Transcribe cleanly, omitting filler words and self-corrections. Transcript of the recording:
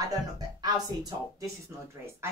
I don't know, I'll say top. This is not dress. I